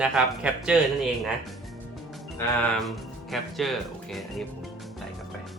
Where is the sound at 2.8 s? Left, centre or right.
Centre.